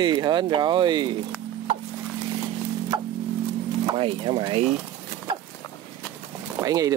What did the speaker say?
Hên rồi. Mày hả mày? Bảy nghi được.